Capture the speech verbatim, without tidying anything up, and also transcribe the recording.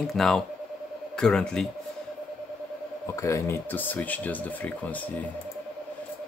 Now, currently, okay, I need to switch just the frequency.